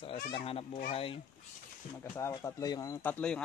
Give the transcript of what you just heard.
Wala silang hanap buhay. Mag-asawa, tatlo yung